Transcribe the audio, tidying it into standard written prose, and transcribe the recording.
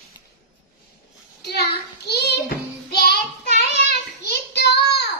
Traki. Beta. Itu.